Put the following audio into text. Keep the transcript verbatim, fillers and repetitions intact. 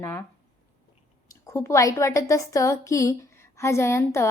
खूप वाईट वाटत असतं की हा जयंत.